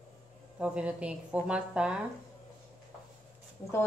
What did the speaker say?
Talvez eu tenha que formatar. Então,